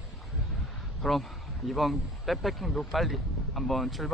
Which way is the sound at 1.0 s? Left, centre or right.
Centre.